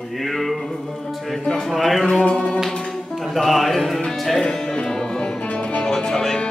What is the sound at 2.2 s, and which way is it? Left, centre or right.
Music, left.